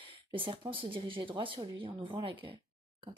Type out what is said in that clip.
Le serpent se dirigeait droit sur lui en ouvrant la gueule. Quand